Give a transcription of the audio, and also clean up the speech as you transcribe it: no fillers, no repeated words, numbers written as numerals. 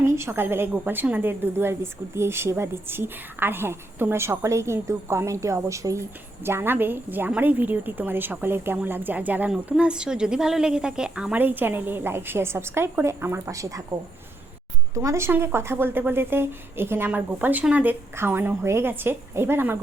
আমি সকালবেলায় গোপাল সোনাদের দুধ আর বিস্কুট দিয়ে সেবা দিচ্ছি। আর হ্যাঁ, তোমরা সকলেই কিন্তু কমেন্টে অবশ্যই জানাবে যে আমার এই ভিডিওটি তোমাদের সকলের কেমন লাগছে। আর যারা নতুন আসছো, যদি ভালো লেগে থাকে আমার এই চ্যানেলে like, share, subscribe করে আমার পাশে থাকো। তোমাদের সঙ্গে কথা বলতে বলতে এখানে আমার গোপাল সোনাদের খাওয়ানো হয়ে গেছে। এবার আমার